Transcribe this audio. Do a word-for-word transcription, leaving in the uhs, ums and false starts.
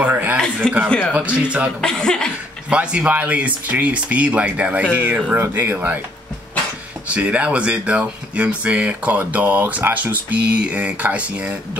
Her ass in the car. What the fuck she talking about? Why she violating street speed like that? Like, he ain't a real nigga. Like, shit, that was it though. You know what I'm saying? Called Dogs. IShowSpeed and Kai Cenat.